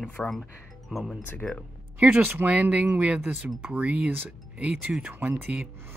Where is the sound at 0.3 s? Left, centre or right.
Centre.